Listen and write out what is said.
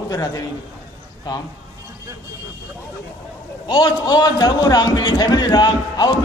Rajani kam. O jago rang bili khaimani rang, abo.